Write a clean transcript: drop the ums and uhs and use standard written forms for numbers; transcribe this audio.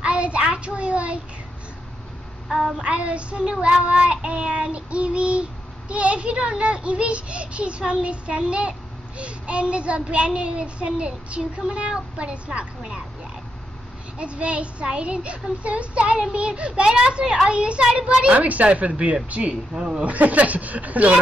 I was actually like, I was Cinderella and Evie. If you don't know Evie, she's from Descendant, and there's a brand new Descendant 2 coming out, but it's not coming out yet. It's very exciting. I'm so excited. I mean, right, Austin? Are you excited, buddy? I'm excited for the BFG. I don't know.